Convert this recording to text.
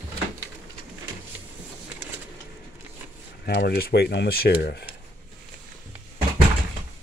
Now we're just waiting on the sheriff.